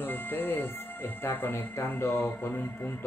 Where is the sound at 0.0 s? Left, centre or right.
Left.